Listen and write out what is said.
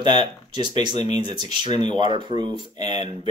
That just basically means it's extremely waterproof and